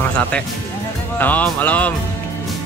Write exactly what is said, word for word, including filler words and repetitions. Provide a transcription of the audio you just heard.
Sate. Sama Om, halo Om.